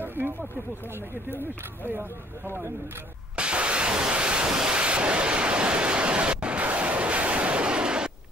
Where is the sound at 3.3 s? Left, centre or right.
Right.